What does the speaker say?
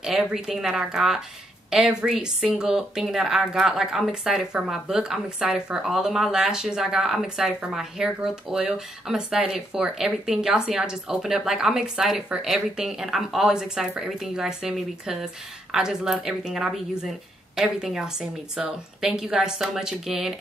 Everything that I got, every single thing that I got. Like, I'm excited for my book. I'm excited for all of my lashes I got. I'm excited for my hair growth oil. I'm excited for everything. Y'all see, I just opened up. Like, I'm excited for everything, and I'm always excited for everything you guys send me because I just love everything, and I'll be using everything y'all send me. So thank you guys so much again.